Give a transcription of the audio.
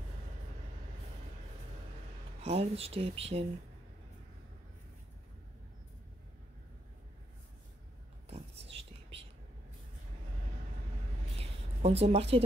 Halbes Stäbchen, ganzes Stäbchen. Und so macht ihr